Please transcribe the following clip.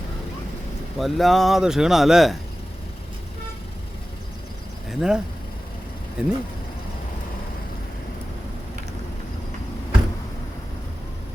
വല്ലാതെ ക്ഷീണ അല്ലേ? എന്നാ എന്നീ?